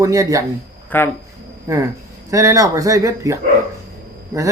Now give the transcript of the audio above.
เนี่ยเดียน ครับ เออใส่ได้แล้วไปใส่เบ็ดเพียกไปใส่